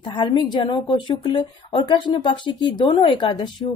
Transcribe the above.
धार्मिक जनों को शुक्ल और कृष्ण पक्ष की दोनों एकादशियों।